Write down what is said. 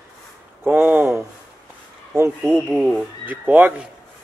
Com um tubo de cog.